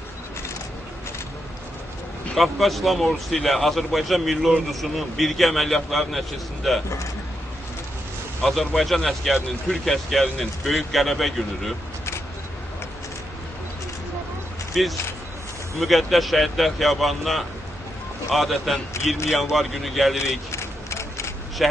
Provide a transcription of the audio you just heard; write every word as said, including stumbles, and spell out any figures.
Qafqaz İslam Ordusu ilə Azərbaycan Milli Ordusunun birgə əməliyyatları nəticəsində Azərbaycan əsgərinin, Türk əsgərinin böyük qələbə günüdür. Biz Müqəddəs Şəhidlər Xiyabanına adətən iyirmi yanvar günü gəlirik.